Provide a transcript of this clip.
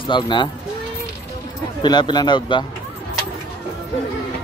Daog na? Pila-pila na ta?